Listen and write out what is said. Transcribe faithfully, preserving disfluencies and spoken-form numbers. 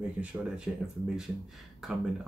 Making sure that your information coming.